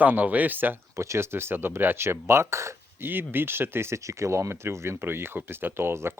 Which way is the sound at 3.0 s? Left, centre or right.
Right.